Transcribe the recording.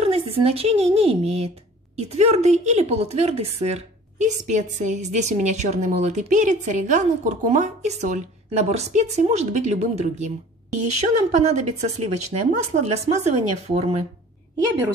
Жирность значения не имеет. И твердый или полутвердый сыр. И специи. Здесь у меня черный молотый перец, орегано, куркума и соль. Набор специй может быть любым другим. И еще нам понадобится сливочное масло для смазывания формы. Я беру